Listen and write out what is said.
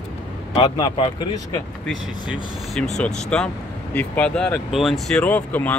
Одна покрышка, 1700 штамп. И в подарок балансировка.